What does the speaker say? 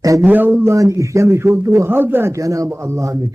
Evliyaullah'ın işlemiş olduğu hal da Cenab-ı Allah'ın.